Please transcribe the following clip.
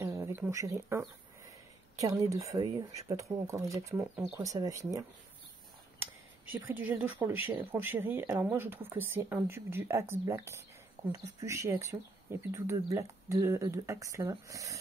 Avec mon chéri un carnet de feuilles. Je sais pas trop encore exactement en quoi ça va finir. J'ai pris du gel douche pour le chéri. Alors moi je trouve que c'est un dupe du Axe Black qu'on ne trouve plus chez Action. Il n'y a plus tout de Black de Axe là-bas.